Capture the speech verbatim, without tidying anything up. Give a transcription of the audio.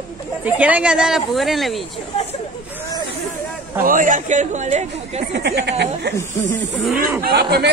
Si quieren ganar, apúrenle, bicho. Uy, aquel como le como que succionador. Ah, pues.